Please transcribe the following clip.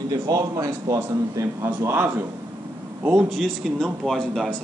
Devolve uma resposta num tempo razoável ou diz que não pode dar essa